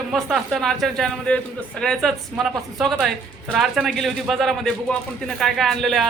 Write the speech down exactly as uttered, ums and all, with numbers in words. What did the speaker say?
मस्त असताना अर्चना चॅनलमध्ये तुमचं सगळ्याचंच मनापासून स्वागत आहे. तर अर्चना गेली होती बाजारामध्ये, बघू आपण तिनं काय काय आणलेलं आहे.